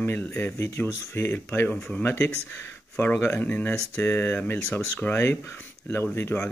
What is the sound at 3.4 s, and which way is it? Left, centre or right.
Speech, left.